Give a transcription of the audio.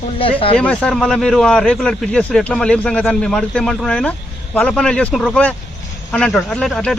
ఏమై సార్ మళ్ళీ మీరు ఆ రేకులను ఫిట్ చేస్తారు ఎట్లా, మళ్ళీ ఏం సంగతి అని మేము అడిగితే ఏమంటున్నాడు ఆయన, వాళ్ళ పనులు చేసుకుంటారు ఒకవే అని అంటాడు. అట్లా అట్లా.